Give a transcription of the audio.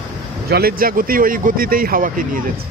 জলের যা গতি ওই গতিতেই হাওয়াকে নিয়ে যাচ্ছে।